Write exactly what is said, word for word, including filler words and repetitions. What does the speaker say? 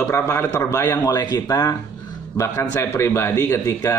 Beberapa kali terbayang oleh kita, bahkan saya pribadi ketika